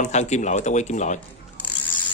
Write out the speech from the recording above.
Thân kim loại, ta quay kim loại.